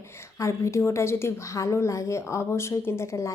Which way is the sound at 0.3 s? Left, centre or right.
Left.